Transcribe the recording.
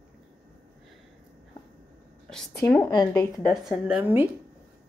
Steam ኡ እንዴት ደስ እንደሚል።